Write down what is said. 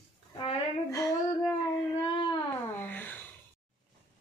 अरे मैं बोल रहा हूँ ना।